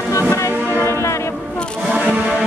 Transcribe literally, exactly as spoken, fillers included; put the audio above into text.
Para despejar el área, por favor.